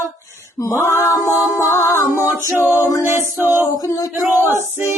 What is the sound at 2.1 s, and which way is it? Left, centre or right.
Male singing, right.